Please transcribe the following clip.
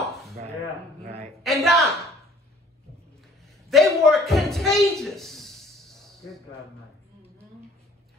Right. Right. And die. They were contagious. Good God Almighty.